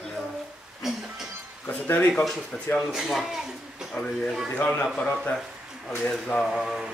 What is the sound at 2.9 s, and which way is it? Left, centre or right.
Speech, centre.